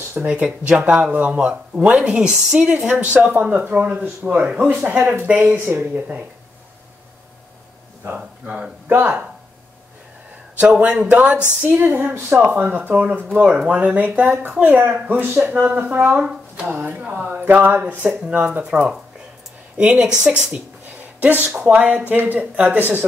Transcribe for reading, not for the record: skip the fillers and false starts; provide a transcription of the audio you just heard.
To make it jump out a little more. When he seated himself on the throne of his glory. Who's the head of days here, do you think? God. God. God. So when God seated himself on the throne of glory, want to make that clear, who's sitting on the throne? God. God. God is sitting on the throne. Enoch 60. Disquieted, this is